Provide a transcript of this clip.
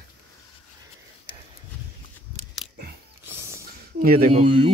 ये देखो।